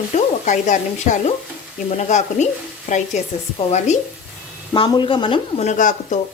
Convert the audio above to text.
ఒక 5-6 నిమిషాలు ఈ మునగాకుని ఫ్రై చేసేసుకోవాలి. మామూలుగా మనం మునగాకుతో